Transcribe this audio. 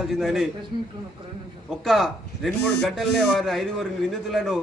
ఒక్క 2-3 గంటలనే వారి 5 నిందితులను.